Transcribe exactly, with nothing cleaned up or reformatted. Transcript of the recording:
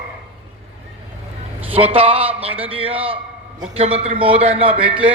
स्वतः माननीय मुख्यमंत्री महोदयांना भेटले.